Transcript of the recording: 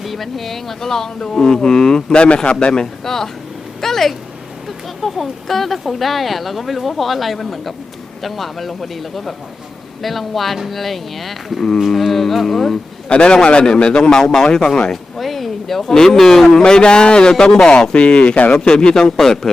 ดีมันเฮงแล้วก็ลองดู อือหือได้ไหมครับได้ไหม ก็เลยก็คงได้อะเราก็ไม่รู้ว่าเพราะอะไรมันเหมือนกับจังหวะมันลงพอดีแล้วก็แบบได้รางวัลอะไรอย่างเงี้ย อืม เออก็เออ อ่ะได้รางวัลอะไรเนี่ยมันต้องเมาส์เมาส์ให้ฟังหน่อย เฮ้ยเดี๋ยวเขา นิดนึงไม่ได้เราต้องบอกสิแขกรับเชิญพี่ต้องเปิดเผ